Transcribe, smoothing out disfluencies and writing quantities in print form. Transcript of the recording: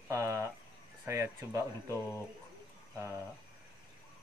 Saya cuba untuk